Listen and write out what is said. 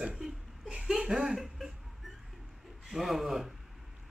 He? Vallahi.